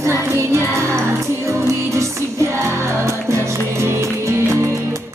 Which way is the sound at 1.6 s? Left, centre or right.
Right.